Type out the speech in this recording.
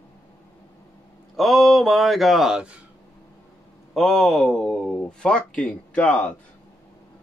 Oh my god. Oh fucking god.